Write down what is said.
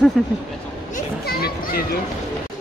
Je mets toutes les deux.